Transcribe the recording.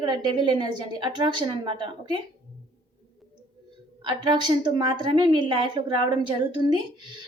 ఇక్కడ devil energy అండి, attraction అనమాట. ఓకే, అట్రాక్షన్తో మాత్రమే మీ లైఫ్లోకి రావడం జరుగుతుంది.